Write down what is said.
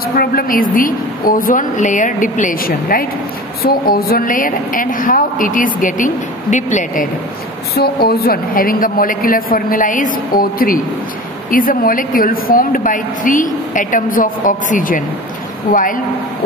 Problem is the ozone layer depletion, right? So ozone layer and how it is getting depleted. So ozone having a molecular formula is O3 is a molecule formed by 3 atoms of oxygen, while